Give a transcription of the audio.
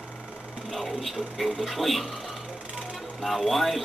Nose that go between. Now, why is